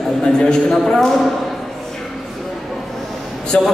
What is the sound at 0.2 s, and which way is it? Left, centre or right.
Speech, left.